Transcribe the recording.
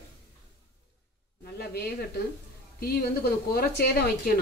நல்லா வேகட்டும். தீ வந்து கொஞ்சம் குறைச்சே தான் வைக்கணும்.